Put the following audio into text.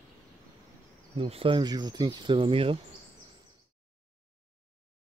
Да оставим животинките на мира.